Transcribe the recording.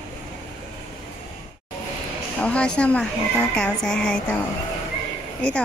好開心啊！好多狗仔喺度，呢度。